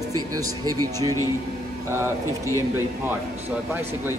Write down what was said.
Thickness, heavy duty 50 MB pipe. So basically